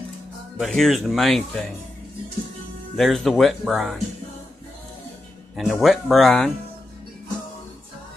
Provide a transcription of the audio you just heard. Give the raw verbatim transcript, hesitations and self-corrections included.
But here's the main thing. There's the wet brine. And the wet brine.